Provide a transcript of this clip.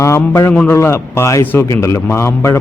മാമ്പഴം കൊണ്ടുള്ള പായസമൊക്കെ ഉണ്ടല്ലോ, മാമ്പഴ.